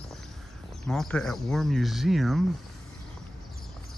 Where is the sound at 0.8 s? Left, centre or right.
Centre.